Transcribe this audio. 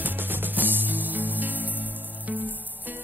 (no speech)